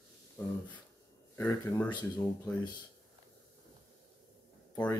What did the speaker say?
of Eric and Mercy's old place, Far.